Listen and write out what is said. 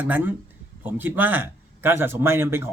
ดังนั้นผมคิดว่าการสะสมไมล์เนี่ยมันเป็นของ